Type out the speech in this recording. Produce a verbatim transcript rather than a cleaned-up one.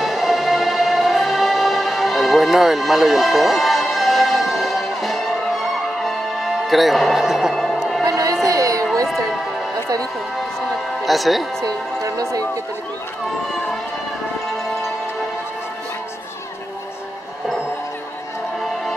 El bueno, el malo y el feo. Creo. Bueno, es de western, hasta dijo. Es una ¿Ah, sí? Sí, pero no sé qué película.